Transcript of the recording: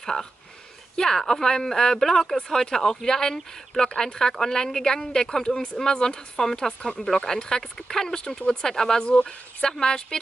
Ja, auf meinem Blog ist heute auch wieder ein Blog-Eintrag online gegangen. Der kommt übrigens immer sonntags vormittags kommt ein Blog-Eintrag. Es gibt keine bestimmte Uhrzeit, aber so, ich sag mal,